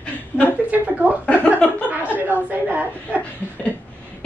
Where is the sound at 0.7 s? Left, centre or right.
Centre.